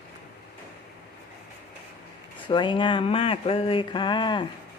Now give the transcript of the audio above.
สวยงามมากเลยค่ะ